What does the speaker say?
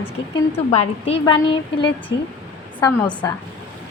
আজকে কিন্তু বাড়িতেই বানিয়ে ফেলেছি সামোসা।